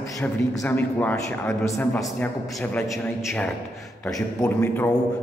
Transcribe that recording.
Převlík za Mikuláše, ale byl jsem vlastně jako převlečený čert. Takže pod mitrou.